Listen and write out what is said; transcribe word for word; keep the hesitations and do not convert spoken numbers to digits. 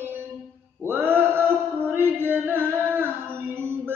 وأخرجنا من.